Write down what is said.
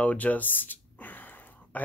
Just, I